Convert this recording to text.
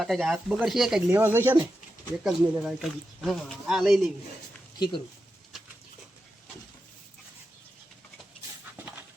કંઈક હાથ બગડશે, કંઈક લેવા જશે ને. એક જ મિનિટ, કંઈક. હા, આ લઈ લેવી ઠીકરું.